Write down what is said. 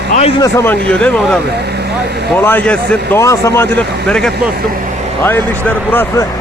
Aydın'a saman gidiyor değil mi Ahmet abi? Kolay gelsin. Doğan Samancılık bereketli olsun. Hayırlı işler burası.